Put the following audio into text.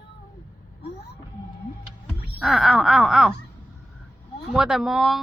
อ้าวอ้าวอ้าวอ้าว มัวแต่มอง